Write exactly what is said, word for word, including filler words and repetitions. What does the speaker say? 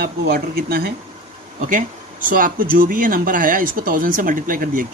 आपको वाटर कितना है। ओके, सो आपको जो भी ये नंबर आया इसको थाउजेंड से मल्टीप्लाई कर दिया।